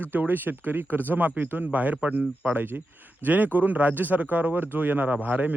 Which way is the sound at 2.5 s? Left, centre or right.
Right.